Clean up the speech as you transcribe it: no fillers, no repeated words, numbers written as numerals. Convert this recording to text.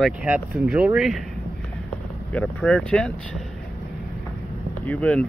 Like hats and jewelry. Got a prayer tent. Yuba and